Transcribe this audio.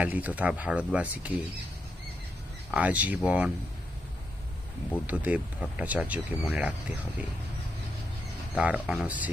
বাঙালি তথা ভারতবাসীকে আজীবন বুদ্ধদেব ভট্টাচার্যকে মনে রাখতে হবে। তার।